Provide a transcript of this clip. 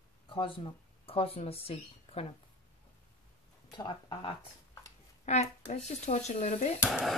Cosmosy kind of type art. Alright, let's just torch it a little bit.